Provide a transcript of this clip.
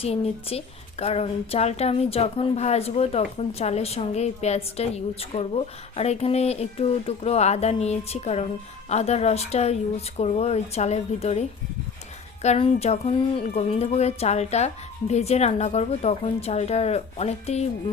নিচ্ছি, কারণ চালটা আমি যখন ভাজবো তখন চালের সঙ্গে এই পেঁয়াজটা ইউজ করব। আর এখানে একটু টুকরো আদা নিয়েছি, কারণ আদার রসটা ইউজ করব ওই চালের ভিতরে। কারণ যখন গোবিন্দভোগের চালটা ভেজে রান্না করব তখন চালটার অনেকটাই।